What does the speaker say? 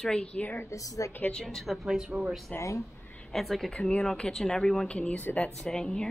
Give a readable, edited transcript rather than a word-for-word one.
Right here, this is the kitchen to the place where we're staying. It's like a communal kitchen. Everyone can use it that's staying here.